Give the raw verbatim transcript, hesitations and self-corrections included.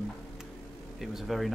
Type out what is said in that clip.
It was a very